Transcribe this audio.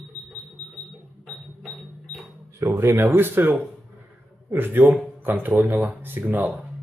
Все, время выставил. Ждем контрольного сигнала.